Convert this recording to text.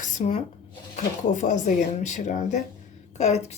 Kısmı kakao fazla gelmiş herhalde. Gayet güzel.